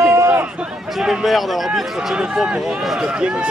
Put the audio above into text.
C'est une merde, l'arbitre, c'est une pompe.